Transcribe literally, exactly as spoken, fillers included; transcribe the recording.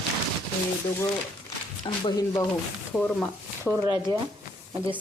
हे दोघं बहीण भाऊ, थोर मा थोर राजा म्हणजे.